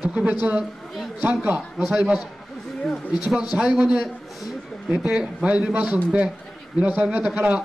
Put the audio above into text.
特別参加なさいます。一番最後に出てまいりますんで、皆さん方から。